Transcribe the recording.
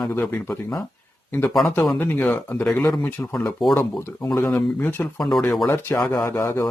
ஆகுது அப்படின்னு பாத்தீங்கன்னா, இந்த பணத்தை வந்து நீங்க அந்த ரெகுலர் மியூச்சுவல் ஃபண்ட்ல போடும்போது உங்களுக்கு அந்த மியூச்சுவல் ஃபண்டோடைய வளர்ச்சி ஆக ஆக ஆக.